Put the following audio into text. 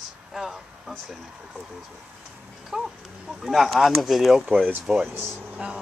Oh, Been staying there for a couple days. But cool. You're not on the video, but it's voice. Oh.